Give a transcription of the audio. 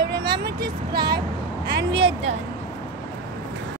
Remember to subscribe, and we are done.